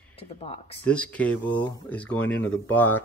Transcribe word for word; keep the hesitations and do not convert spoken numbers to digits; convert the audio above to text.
To the box. This cable is going into the box.